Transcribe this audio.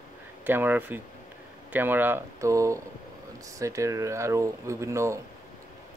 Camera তো সেটের আরও বিভিন্ন।